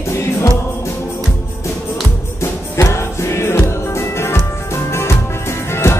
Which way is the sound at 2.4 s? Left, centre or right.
Left.